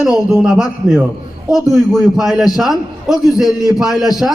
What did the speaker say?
Olduğuna bakmıyor. O duyguyu paylaşan, o güzelliği paylaşan.